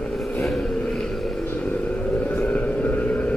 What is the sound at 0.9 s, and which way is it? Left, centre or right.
Vehicle, centre.